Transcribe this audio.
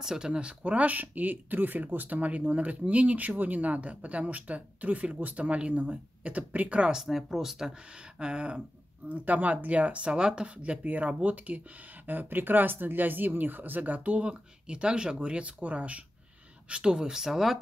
Вот она кураж и трюфель густо-малиновый. Она говорит, мне ничего не надо, потому что трюфель густо-малиновый – это прекрасная просто томат для салатов, для переработки, прекрасно для зимних заготовок и также огурец кураж. Что вы в салат,